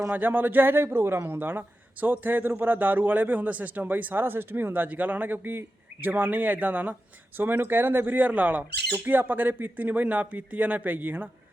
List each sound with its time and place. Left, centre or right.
0.1 s speech: right